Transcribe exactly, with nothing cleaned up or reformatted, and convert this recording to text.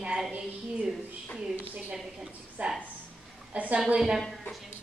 Had a huge, huge significant success. Assembly Member Jim